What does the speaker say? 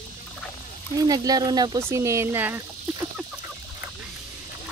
Ay, naglaro na po si Nena.